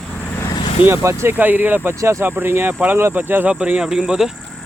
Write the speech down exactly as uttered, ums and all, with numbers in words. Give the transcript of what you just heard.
நீங்கள் பச்சை காய்கறிகளை பச்சையாக சாப்பிட்றீங்க, பழங்களை பச்சையாக சாப்பிட்றீங்க அப்படிங்கும்போது.